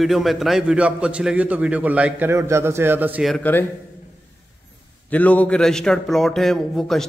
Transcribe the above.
Video में इतना ही। Video आपको अच्छी लगी हो तो वीडियो को लाइक करें और ज़्यादा से ज़्यादा शेयर करें। जिन लोगों के रजिस्टर्ड प्लॉट हैं वो।